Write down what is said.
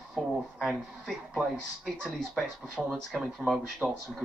Fourth and fifth place, Italy's best performance coming from Oberstolz and